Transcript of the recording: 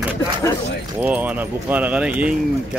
O, mana buqani qarang, eng.